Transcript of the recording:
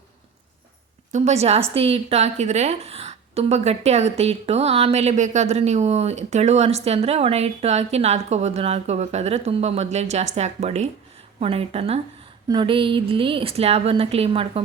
ತುಂಬ ಜಾಸ್ತಿ ಹಿಟ್ಟು ಹಾಕಿದರೆ ತುಂಬ ಗಟ್ಟಿ ಆಗುತ್ತೆ ಹಿಟ್ಟು. ಆಮೇಲೆ ಬೇಕಾದರೆ ನೀವು ತೆಳು ಅನ್ನಿಸ್ತೆ ಅಂದರೆ ಒಣ ಹಿಟ್ಟು ಹಾಕಿ ನಾದ್ಕೋಬೋದು. ನಾದ್ಕೋಬೇಕಾದ್ರೆ ತುಂಬ ಮೊದಲೇ ಜಾಸ್ತಿ ಹಾಕಬೇಡಿ ಒಣ ಹಿಟ್ಟನ್ನು. ನೋಡಿ, ಇಲ್ಲಿ ಸ್ಲ್ಯಾಬನ್ನು ಕ್ಲೀನ್ ಮಾಡ್ಕೊಂಡು.